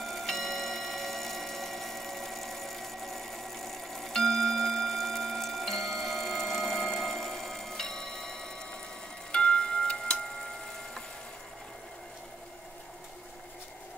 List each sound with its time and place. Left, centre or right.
0.0 s clock: centre
6.9 s tick-tock: centre
9.3 s tubular bells: centre